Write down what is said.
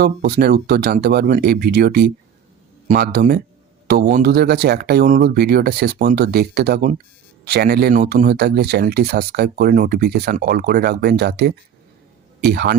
প্রশ্নের উত্তর জানতে পারবেন এই ভিডিওটি মাধ্যমে। তো বন্ধুদের কাছে একটাই অনুরোধ, ভিডিওটা শেষ পর্যন্ত দেখতে থাকুন। চ্যানেলে নতুন হয়ে থাকলে চ্যানেলটি সাবস্ক্রাইব করে নোটিফিকেশান অল করে রাখবেন, যাতে এই।